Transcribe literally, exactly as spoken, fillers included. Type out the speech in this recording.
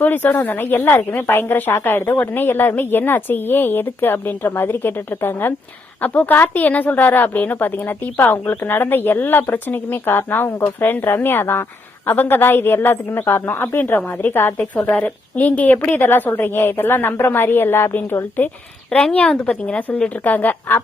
போலீஸோட வந்தோடனே எல்லாருக்குமே பயங்கர ஷாக் ஆயிடுது. உடனே எல்லாருமே என்னாச்சு, ஏன், எதுக்கு அப்படின்ற மாதிரி கேட்டுட்டு இருக்காங்க. அப்போ கார்த்தி என்ன சொல்றாரு அப்படின்னு பாத்தீங்கன்னா, தீபா, உங்களுக்கு நடந்த எல்லா பிரச்சனைக்குமே காரணம் உங்க ஃப்ரெண்ட் ரம்யா தான், அவங்க தான் இது எல்லாத்துக்குமே காரணம் அப்படின்ற மாதிரி கார்த்திக் சொல்றாரு. நீங்க எப்படி இதெல்லாம் சொல்றீங்க, இதெல்லாம் நம்புற மாதிரியே இல்லை அப்படின்னு சொல்லிட்டு ரம்யா வந்து பாத்தீங்கன்னா சொல்லிட்டு இருக்காங்க.